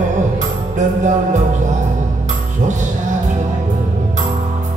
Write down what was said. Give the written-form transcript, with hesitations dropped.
Đơn đau lâu dài xót xa cho đời.